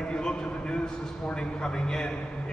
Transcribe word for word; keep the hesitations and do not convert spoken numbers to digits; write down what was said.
If you looked at the news this morning coming in,